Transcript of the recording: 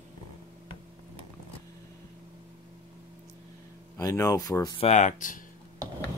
I know for a fact.